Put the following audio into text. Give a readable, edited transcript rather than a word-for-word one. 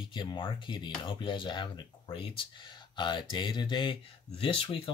Beacon Marketing. I hope you guys are having a great day today. This week I